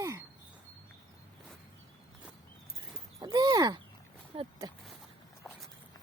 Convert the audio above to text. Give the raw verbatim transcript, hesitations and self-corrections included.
Де? От.